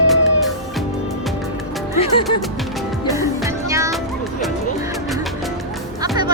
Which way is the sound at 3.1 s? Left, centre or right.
Centre.